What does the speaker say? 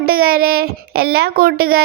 കൂട്ടുകാരെ, എല്ലാ കൂട്ടുകാരും.